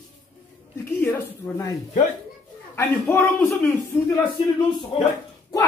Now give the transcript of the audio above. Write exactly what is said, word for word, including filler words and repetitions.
I k'i yɛrɛ sutura n'a ye. Ani hɔrɔnmuso min furula selidon sɔgɔma ko.